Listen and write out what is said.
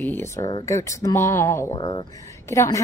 Or go to the mall or get out and